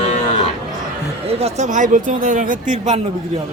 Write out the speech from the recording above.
এই বাচ্চা ভাই বলছে 53 বিক্রি হবে।